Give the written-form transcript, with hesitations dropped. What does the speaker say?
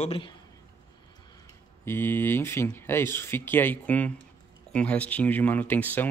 E, enfim, é isso. Fique aí com um restinho de manutenção.